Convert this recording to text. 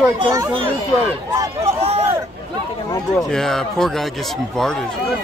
Yeah, poor guy gets bombarded.